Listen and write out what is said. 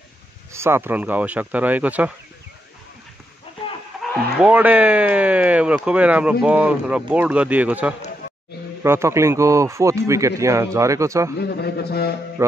7 रनको आवश्यकता रहेको छ। बोल्ड र खुबै राम्रो बल र बोल्ड गरिदिएको छ र तकलिङको फोर्थ विकेट यहाँ झरेको छ। र।